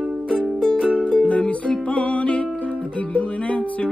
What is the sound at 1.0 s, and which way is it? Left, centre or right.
Music, left.